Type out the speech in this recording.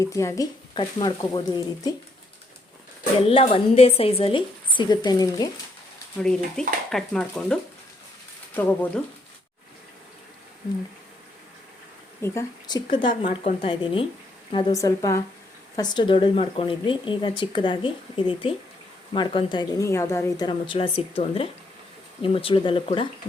ರೀತಿಯಾಗಿ ಕಟ್ ಮಾಡ್ಕೋಬೋದು. ಈ ರೀತಿ ಎಲ್ಲ ಒಂದೇ ಸೈಜಲ್ಲಿ ಸಿಗುತ್ತೆ ನಿಮಗೆ. ನೋಡಿ, ಈ ರೀತಿ ಕಟ್ ಮಾಡಿಕೊಂಡು ತೊಗೋಬೋದು. ಈಗ ಚಿಕ್ಕದಾಗಿ ಮಾಡ್ಕೊತಾ ಇದ್ದೀನಿ. ಅದು ಸ್ವಲ್ಪ ಫಸ್ಟು ದೊಡ್ಡದು ಮಾಡ್ಕೊಂಡಿದ್ವಿ, ಈಗ ಚಿಕ್ಕದಾಗಿ ಈ ರೀತಿ ಮಾಡ್ಕೊತಾ ಇದ್ದೀನಿ. ಯಾವ್ದಾದ್ರು ಈ ಥರ ಮುಚ್ಚಳ ಸಿಕ್ತು ಅಂದರೆ ಈ ಮುಚ್ಚಳದಲ್ಲೂ ಕೂಡ.